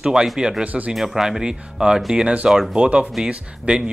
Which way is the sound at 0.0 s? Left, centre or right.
Centre.